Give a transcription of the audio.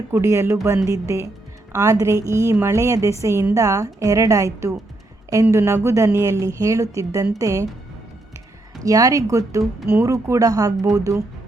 ಕುಡಿಯಲು ಬಂದಿದ್ದೆ. ಆದರೆ ಈ ಮಳೆಯ ದೆಸೆಯಿಂದ ಎರಡಾಯ್ತು ಎಂದು ನಗುದನಿಯಲ್ಲಿ ಹೇಳುತ್ತಿದ್ದಂತೆ, ಯಾರಿಗ್ಗೊತ್ತು, ಮೂರು ಕೂಡ ಆಗ್ಬೋದು.